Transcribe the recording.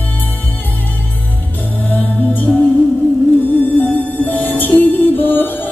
天天无。